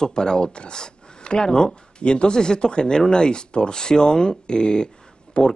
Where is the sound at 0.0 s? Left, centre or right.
Left.